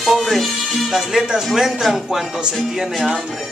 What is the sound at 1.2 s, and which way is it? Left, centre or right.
Speech, centre.